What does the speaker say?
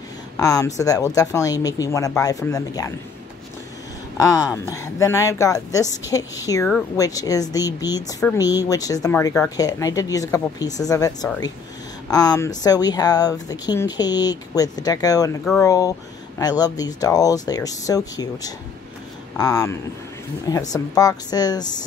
So that will definitely make me want to buy from them again. Then I've got this kit here, which is the Beads for Me, which is the Mardi Gras kit. And I did use a couple pieces of it, sorry. So we have the king cake with the deco and the girl. And I love these dolls. They are so cute. We have some boxes.